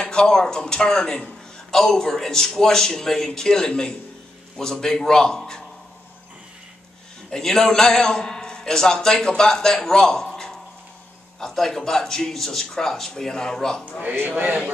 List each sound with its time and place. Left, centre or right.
0.0 s a man's voice: centre
7.2 s a man's voice: centre
14.3 s speech: right